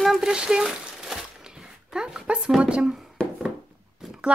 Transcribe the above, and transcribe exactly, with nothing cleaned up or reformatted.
Нам пришли. Так, посмотрим.